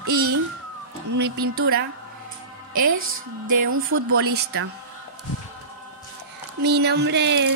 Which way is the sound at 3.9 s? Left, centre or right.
Right.